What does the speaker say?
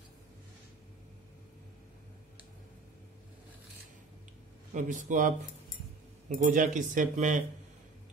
अब इसको आप गोजा की शेप में।